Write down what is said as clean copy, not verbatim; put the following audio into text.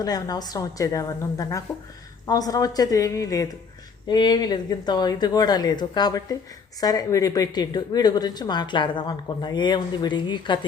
ఏమైనా అవసరం వచ్చేది ఏమన్నా ఉందా నాకు? అవసరం వచ్చేది ఏమీ లేదు, ఏమీ లేదు, ఇంత ఇది కూడా లేదు. కాబట్టి సరే వీడి పెట్టిండు, వీడి గురించి మాట్లాడదాం అనుకున్నా. ఏముంది వీడి ఈ కథ.